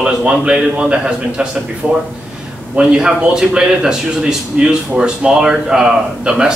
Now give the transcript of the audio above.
As one bladed one that has been tested before. When you have multi-bladed, that's usually used for smaller domestic.